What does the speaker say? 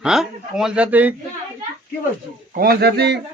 হ্যাঁ? কমল সাথী, কমল সাথী।